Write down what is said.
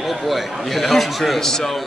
Oh boy, you know, true. So.